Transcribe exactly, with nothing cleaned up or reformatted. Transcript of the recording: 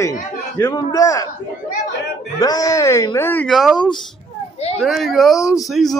Give him that. Bang! There he goes. There he goes. He's